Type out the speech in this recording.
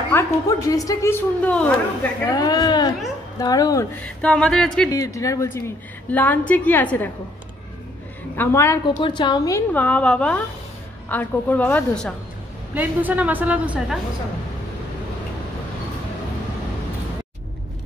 আর কোকোর ড্রেসটা কি সুন্দর, হ্যাঁ দারুণ। তো আমাদের আজকে ডিনার বলছি, লাঞ্চে কি আছে দেখো। আমার আর কোকোর চাউমিন, মা বাবা আর কোকোর বাবা ধোসা। প্লেন ধোসা না মশলা ধোসা এটা?